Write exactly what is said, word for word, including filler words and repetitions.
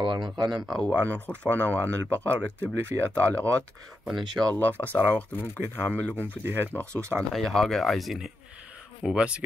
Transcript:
أو عن الغنم أو عن الخرفان أو عن البقر، اكتب لي في التعليقات، وأنا ان شاء الله في أسرع وقت ممكن هعمل لكم فيديوهات مخصوص عن اي حاجة عايزينها. وبس.